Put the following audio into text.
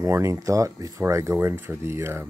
Morning thought before I go in for the